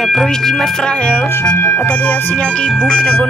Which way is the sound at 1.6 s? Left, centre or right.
Left.